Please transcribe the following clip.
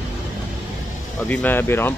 अभी मैं बेराम।